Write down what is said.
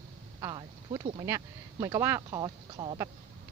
พูดถูกไหมเนี่ย เหมือนกับว่าขอแบบ